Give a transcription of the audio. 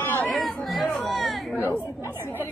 No.